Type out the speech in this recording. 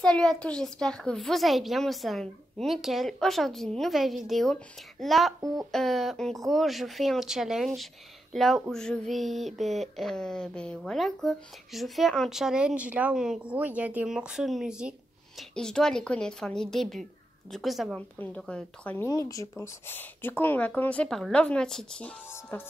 Salut à tous, j'espère que vous allez bien, moi ça va nickel. Aujourd'hui, une nouvelle vidéo, là où en gros je fais un challenge, là où je vais, voilà quoi. Je fais un challenge là où en gros il y a des morceaux de musique et je dois les connaître, enfin les débuts. Du coup ça va me prendre 3 minutes je pense. Du coup on va commencer par Love Not City, c'est parti.